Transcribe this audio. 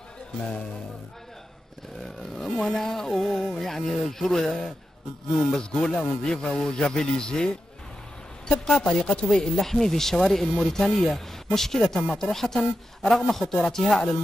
ما وأنا ويعني شروط تكون مصقولة ونظيفة و javellisée. تبقى طريقة بيع اللحم في الشوارع الموريتانية مشكلة مطروحة رغم خطورتها على.